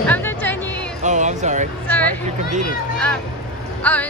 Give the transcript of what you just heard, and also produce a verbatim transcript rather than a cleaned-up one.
I'm not Chinese. Oh, I'm sorry. Sorry. You're competing. Uh, oh,